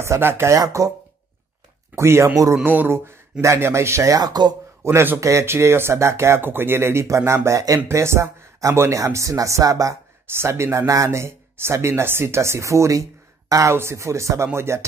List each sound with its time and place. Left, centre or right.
0.0 s speech: right
0.6 s speech: right
2.0 s speech: right
2.6 s speech: right
4.2 s speech: right
4.8 s speech: right
10.2 s speech: right